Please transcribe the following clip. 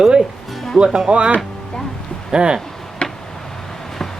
เลยรวดตังอ้ออ่ะ จ้า อ่า